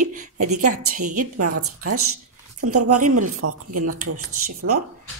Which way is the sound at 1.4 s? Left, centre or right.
Right.